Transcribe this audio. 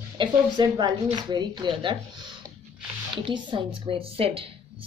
F of z value is very clear that it is sine square z.